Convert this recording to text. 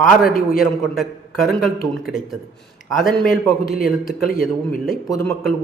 6 அடி உயரம் கொண்ட கருங்கல் தூண் கிடைத்தது. அதன் மேல் பகுதியில் எழுத்துக்கள் எதுவும் இல்லை. பொதுமக்கள்.